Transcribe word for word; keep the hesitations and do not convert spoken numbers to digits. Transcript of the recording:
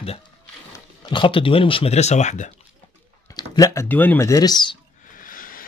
الخط الديواني مش مدرسة واحدة، لا، الديواني مدارس.